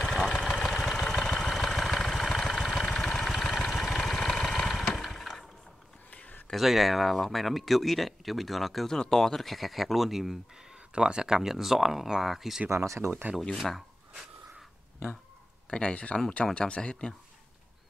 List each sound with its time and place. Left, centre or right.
0.0 s vehicle: centre
6.0 s a sound: left
6.5 s speech: centre
10.7 s speech: centre
12.6 s speech: right
15.7 s speech: left